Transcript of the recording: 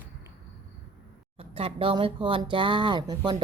ผักกาดดองแม่พรจ้าแม่พร